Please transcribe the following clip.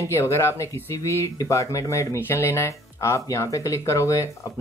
कि अगर आपने किसी भी डिपार्टमेंट में एडमिशन लेना है, आप यहाँ पे क्लिक करोगे।